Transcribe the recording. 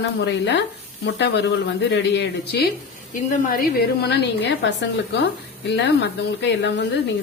முறையில் முட்டை வறுவல் வந்து ரெடி ஆயிடுச்சு. இந்த மாதிரி வெறுமனே நீங்கள் பசங்களுக்கும் இல்லை மற்றவங்களுக்கும் எல்லாம் வந்து நீங்கள்.